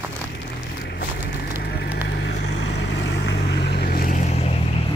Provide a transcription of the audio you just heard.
(no speech)